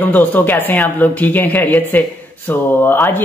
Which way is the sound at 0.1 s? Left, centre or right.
Left.